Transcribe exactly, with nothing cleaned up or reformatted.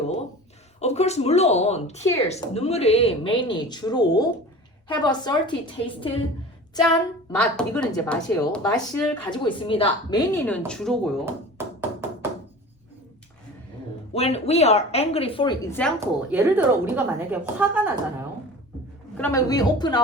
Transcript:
Of course, 물론 tears, 눈물이 mainly 주로 have a salty taste, 짠 맛, 이거는 이제 맛이에요. 맛을 가지고 있습니다. mainly는 주로고요. When we are angry, for example, 예를 들어 우리가 만약에 화가 나잖아요. 그러면 we open our